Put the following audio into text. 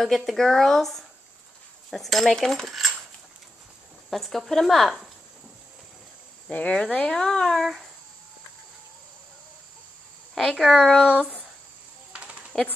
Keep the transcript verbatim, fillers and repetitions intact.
Go get the girls. Let's go make them. Let's go put them up. There they are. Hey, girls. It's